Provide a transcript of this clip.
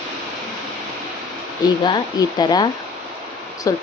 ಈಗ ಈ ಥರ ಸ್ವಲ್ಪ.